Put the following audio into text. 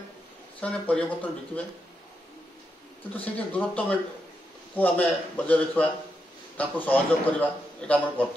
ସେମାନେ ପରିବାପତ୍ର ବିକିବେ, କିନ୍ତୁ ସେଇଠି ଦୂରତ୍ୱକୁ ଆମେ ବଜାୟ ରଖିବା, ତାଙ୍କୁ ସହଯୋଗ କରିବା, ଏଇଟା ଆମର କର୍ତ୍ତବ୍ୟ।